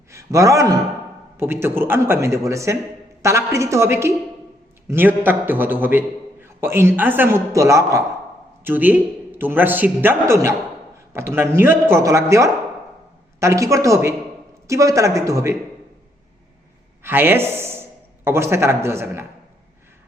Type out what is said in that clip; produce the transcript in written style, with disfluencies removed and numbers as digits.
বরং পবিত্র কুরআন কারিমে বলেছেন তালাকটি দিতে হবে কি নিয়ত থাকতে হতে হবে। ও ইন আযামুত তালাকা, যদি তোমরা সিদ্ধান্ত নাও বা তোমরা নিয়ত করো তালাক দেওয়ার, তাহলে কি করতে হবে, কিভাবে তালাক দিতে হবে? হায়েস অবস্থায় তালাক দেওয়া যাবে না।